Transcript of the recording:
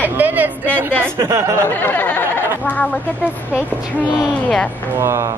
And Dennis. Wow, look at this fake tree. Wow.